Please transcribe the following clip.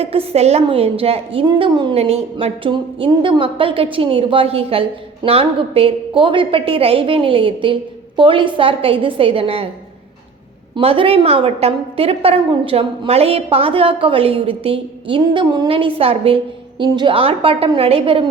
செல்ல முயன்ற இந்து முன்னணி மற்றும் இந்து மக்கள் கட்சி நிர்வாகிகள் 4 பேர் கோவில்பட்டி ரயில்வே நிலையத்தில் போலீசார் கைது செய்தனர். மதுரை மாவட்டம் திருப்பரங்குன்றம் மலையை பாதுகாக்க வலியுறுத்தி இந்து முன்னணி சார்பில் இன்று ஆர்ப்பாட்டம் நடைபெறும்.